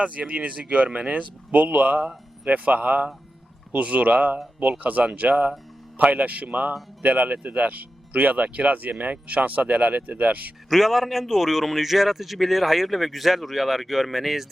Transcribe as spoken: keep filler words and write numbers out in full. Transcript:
Yediğinizi görmeniz bolluğa, refaha, huzura, bol kazanca, paylaşıma delalet eder. Rüyada kiraz yemek şansa delalet eder. Rüyaların en doğru yorumunu yüce yaratıcı bilir. Hayırlı ve güzel rüyalar görmeniz.